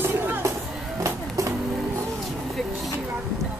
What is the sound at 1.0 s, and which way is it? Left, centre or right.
Music, right.